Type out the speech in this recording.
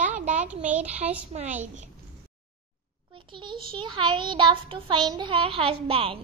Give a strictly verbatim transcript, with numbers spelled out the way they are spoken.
That made her smile. Quickly she hurried off to find her husband.